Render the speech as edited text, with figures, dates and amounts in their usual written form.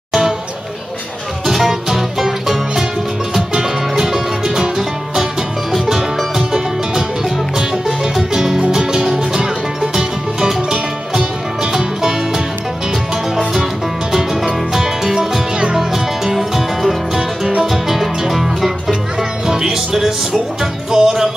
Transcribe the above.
Visst är det svårt att vara.